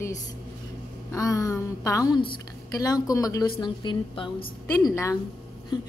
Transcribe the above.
This pounds. Kailangan ko mag-lose ng 10 pounds. 10 lang.